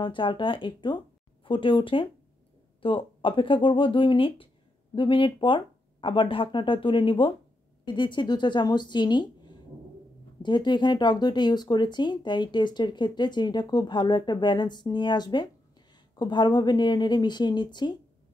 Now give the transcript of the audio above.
চালটা একটু ফুটে উঠে। তো অপেক্ষা করব 2 মিনিট। 2 মিনিট পর আবার ঢাকনাটা তুলে নিব। দিচ্ছি 2 চা চামচ চিনি। যেহেতু এখানে টক দইটা ইউজ করেছি, তাই টেস্টের ক্ষেত্রে চিনিটা খুব ভালো একটা ব্যালেন্স নিয়ে আসবে। খুব ভালোভাবে নেড়ে নেড়ে মিশিয়ে নিচ্ছি।